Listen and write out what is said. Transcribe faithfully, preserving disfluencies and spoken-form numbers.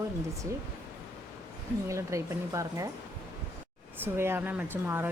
இருந்துச்சு. நீங்களும் ட்ரை பண்ணி பாருங்கள். சுவையான மற்றும் ஆரோக்கிய.